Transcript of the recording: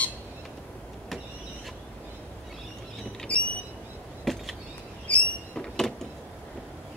(no speech)